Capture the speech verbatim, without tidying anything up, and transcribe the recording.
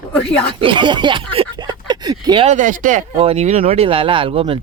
ಕೇಳ್ದೆ ಅಷ್ಟೇ. ಓ, ನೀವಿನ್ನೂ ನೋಡಿಲ್ಲ ಅಲ್ಲ, ಅಲ್ಗೋಮೇಲೆ.